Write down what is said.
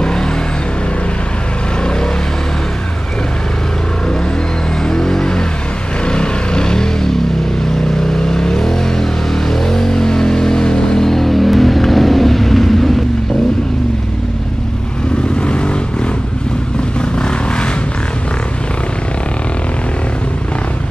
(no speech)